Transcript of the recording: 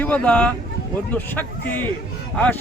ದೈವದ ಒಂದು ಶಕ್ತಿ. ಆ.